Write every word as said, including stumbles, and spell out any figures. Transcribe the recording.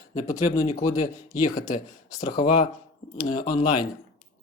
Не потрібно нікуди їхати. Страхова е, онлайн.